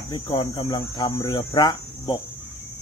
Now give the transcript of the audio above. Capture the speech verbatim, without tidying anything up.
นิกรกำลังทำเรือพระบก